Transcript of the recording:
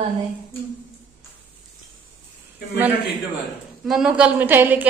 नहीं। मीठा ठीक है भाई। मनु कल मिठाई लेके।